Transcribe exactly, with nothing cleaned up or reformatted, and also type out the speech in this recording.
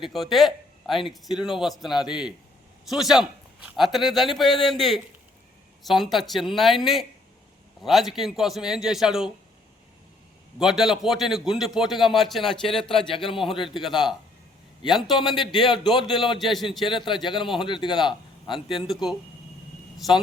అయితే ఆయనకి చిరునవ్వు వస్తున్నది. చూశాం, అతని చనిపోయేదేంది? సొంత చిన్నాయన్ని రాజకీయం కోసం ఏం చేశాడు? గొడ్డల పోటీని గుండె పోటుగా మార్చిన చరిత్ర జగన్మోహన్ రెడ్డి కదా. ఎంతోమంది day door delivery చేసిన చరిత్ర జగన్మోహన్ రెడ్డి కదా. అంతెందుకు, సొంత.